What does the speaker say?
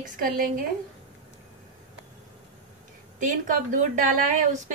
Mix कर लेंगे। 3 cup दूध डाला है, उसमें।